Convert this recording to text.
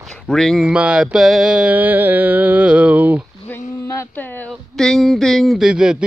Ring my bell. Ring my bell. Ding, ding, ding, ding.